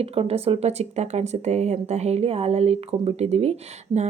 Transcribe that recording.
ಇಟ್ಕೊಂಡ್ರೆ ಸ್ವಲ್ಪ ಚಿಕ್ಕದಾಗಿ ಕಾಣಿಸುತ್ತೆ ಅಂತ ಹೇಳಿ ಹಾಲಲ್ಲಿ ಇಟ್ಕೊಂಡ್ಬಿಟ್ಟಿದ್ದೀವಿ.